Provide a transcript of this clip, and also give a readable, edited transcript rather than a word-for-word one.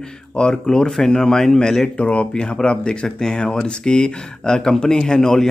और chlorpheniramine maleate drop यहाँ पर आप देख सकते हैं। और इसकी कंपनी है नॉल।